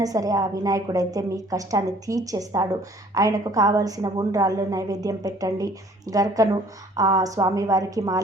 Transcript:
సరే ఆ వినాయకుడైతే మీ కష్టాన్ని తీర్చేస్తాడు. ఆయనకు కావాల్సిన ఉండ్రాళ్ళు నైవేద్యం పెట్టండి. గరకను ఆ స్వామివారికి మాల.